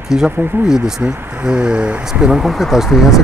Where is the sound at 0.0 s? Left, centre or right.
Centre.